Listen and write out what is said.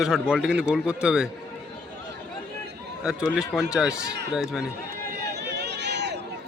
Shot, বলটি কিন্তু গোল করতে হবে। আর 40-50 প্রাইজ মানে।